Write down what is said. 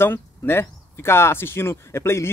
né? Ficar assistindo playlist.